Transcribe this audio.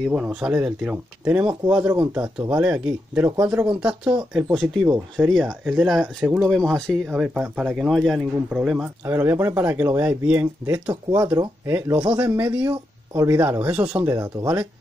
bueno, sale del tirón. Tenemos cuatro contactos, ¿vale? Aquí. De los cuatro contactos, el positivo sería el de la, según lo vemos así, a ver, para que no haya ningún problema. A ver, lo voy a poner para que lo veáis bien. De estos cuatro, los dos de en medio, olvidaros, esos son de datos, ¿vale?